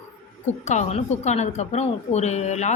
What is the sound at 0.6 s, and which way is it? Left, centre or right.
Speech, left.